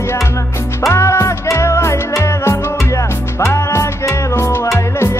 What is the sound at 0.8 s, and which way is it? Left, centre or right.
Music, left.